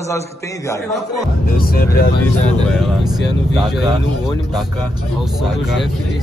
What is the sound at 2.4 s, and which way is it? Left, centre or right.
Speech, centre.